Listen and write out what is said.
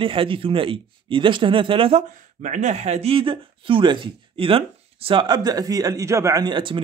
حديد ثنائي. إذا شفت هنا ثلاثة معناه حديد ثلاثي. إذا سأبدأ في الإجابة عن التمرين.